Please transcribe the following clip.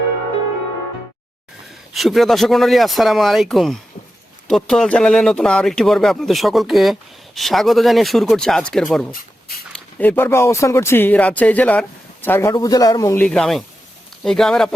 সুপ্রিয় দর্শক মণ্ডলী, আসসালামু আলাইকুম। তথ্যজাল চ্যানেলের নতুন আর একটি পর্বে আপনাদের সকলকে স্বাগত জানিয়ে শুরু করছি আজকের পর্ব। এই পর্বে অবস্থান করছি রাজশাহী জেলার চারঘাট উপজেলার মংলি গ্রামে। এই গ্রামের।